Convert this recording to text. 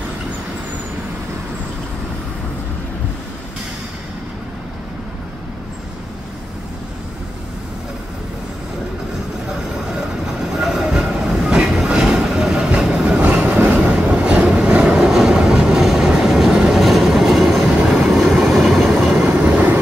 (no speech)